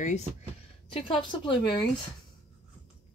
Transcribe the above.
2 cups of blueberries.